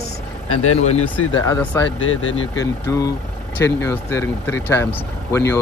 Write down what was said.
And then when you see the other side there, then you can do turn your steering 3 times when you're